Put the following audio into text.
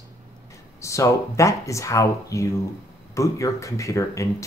So that is how you boot your computer into